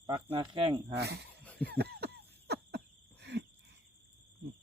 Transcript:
ปักหน้าแข้งฮะ